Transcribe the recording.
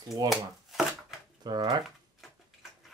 Сложно. Так.